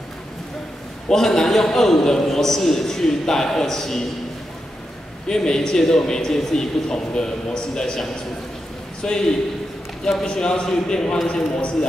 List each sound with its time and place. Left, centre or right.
1.0 s a man's voice: centre
5.3 s a man's voice: centre